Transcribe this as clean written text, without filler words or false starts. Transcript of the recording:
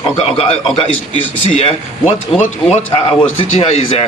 Oga, is see, yeah. What I was teaching her is.